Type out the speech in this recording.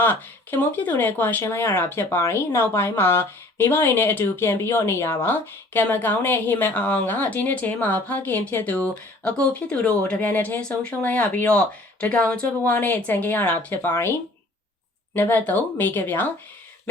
ခင်ပွန်းဖြစ်သူနဲ့ကွာရှင်းလိုက်ရတာဖြစ်ပါတယ်။နောက်ပိုင်းမှာမိဘတွေနဲ့အတူပြန်ပြီးတော့နေရပါ။ကံမကောင်းတဲ့ဟေမန်အောင်အောင်ကဒီနှစ်ထဲမှာဖခင်ဖြစ်သူအကိုဖြစ်သူတို့ကိုတပြိုင်နက်တည်းဆုံးရှုံးလိုက်ရပြီးတော့တကောင်ကျွတ်ဘဝနဲ့ကြံခဲ့ရတာဖြစ်ပါတယ်။နံပါတ်3မေကပြ။